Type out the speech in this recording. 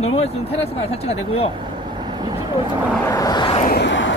넘어갈 수 있는 테라스가 설치가 되고요. 이쪽으로 오시면.